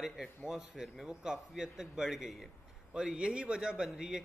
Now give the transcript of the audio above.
Atmosphere में वो काफ़ी हद तक बढ़ गई है और यही वजह बन रही है।